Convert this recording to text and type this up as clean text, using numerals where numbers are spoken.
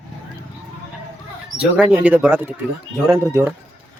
ಜೋಗ್ರಾನಿ ಅಲ್ಲಿದ ಬರತೈತಿ ಈಗ. ಜೋಗ್ರಾನಿ ಅಂದ್ರೆ ದೇವ್ರ.